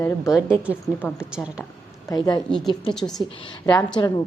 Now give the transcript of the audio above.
గారు బర్త్డే గిఫ్ట్ని పంపించారట. పైగా ఈ గిఫ్ట్ని చూసి రామ్ చరణ్.